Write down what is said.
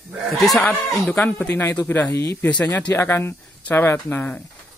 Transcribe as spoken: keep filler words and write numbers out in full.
Jadi saat indukan betina itu birahi, biasanya dia akan cerewet. Nah,